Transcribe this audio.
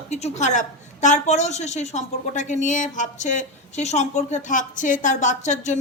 কিছু খারাপ, তারপরেও সে সেই সম্পর্কটাকে নিয়ে ভাবছে, সেই সম্পর্কে থাকছে, তার বাচ্চার জন্য।